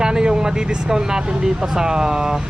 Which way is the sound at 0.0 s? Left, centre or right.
Centre.